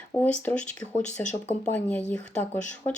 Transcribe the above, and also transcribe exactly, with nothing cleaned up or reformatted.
Ось трошечки хочеться, щоб компанія їх також хоч.